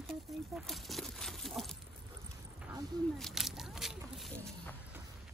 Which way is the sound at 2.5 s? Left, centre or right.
Centre.